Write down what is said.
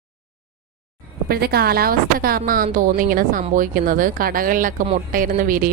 ഇപ്പോഴത്തെ കാലാവസ്ഥ കാരണമാണെന്ന് തോന്നുന്നു ഇങ്ങനെ സംഭവിക്കുന്നത്. കടകളിലൊക്കെ മുട്ടയിരുന്ന് വിരിയുന്നുണ്ട്.